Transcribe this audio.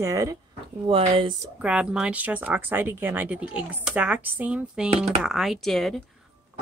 Did was grab my Distress Oxide again. I did the exact same thing that I did.